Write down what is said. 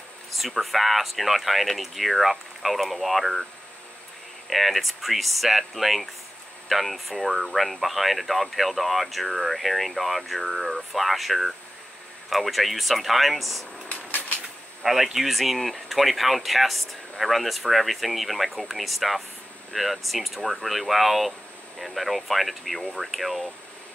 Super fast, you're not tying any gear up out on the water, and it's preset length, done for run behind a dogtail dodger or a herring dodger or a flasher, which I use sometimes. I like using 20-pound test. I run this for everything, even my kokanee stuff. It seems to work really well, and I don't find it to be overkill.